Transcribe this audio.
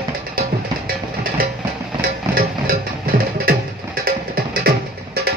(no speech)